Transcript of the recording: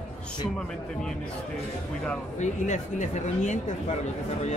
Sumamente bien cuidado. Oye, y las herramientas para los desarrolladores.